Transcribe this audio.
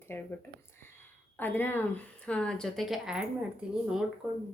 ಹೇಳ್ಬಿಟ್ಟು ಅದನ್ನು ಜೊತೆಗೆ ಆ್ಯಡ್ ಮಾಡ್ತೀನಿ, ನೋಡ್ಕೊಂಡು.